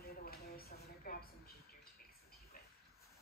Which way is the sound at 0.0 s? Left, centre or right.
Left.